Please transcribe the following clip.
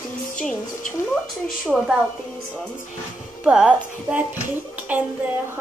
These jeans, which I'm not too sure about these ones, but they're pink and they're